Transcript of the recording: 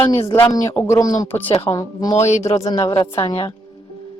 Jest dla mnie ogromną pociechą w mojej drodze nawracania.